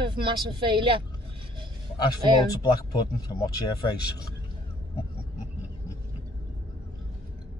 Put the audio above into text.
Massive failure. Ask for loads of black pudding and watch your face.